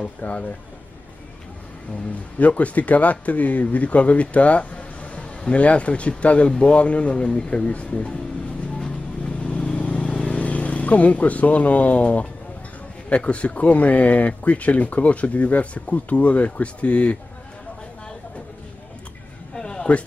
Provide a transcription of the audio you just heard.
Locale. Io questi caratteri, vi dico la verità, nelle altre città del Borneo non li ho mica visti. Comunque sono, ecco, siccome qui c'è l'incrocio di diverse culture, questi